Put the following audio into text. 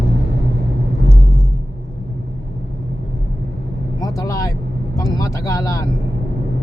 Motolife, pang matagalan.